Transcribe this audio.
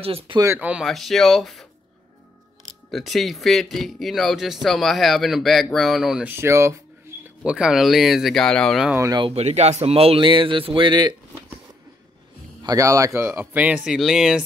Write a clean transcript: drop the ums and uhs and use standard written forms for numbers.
Just put on my shelf the T50, you know, just something I have in the background on the shelf. What kind of lens it got on, I don't know, but it got some more lenses with it. I got like a fancy lens.